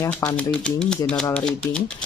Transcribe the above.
Fun reading, general reading.